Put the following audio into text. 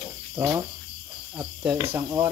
Ito, after isang oras.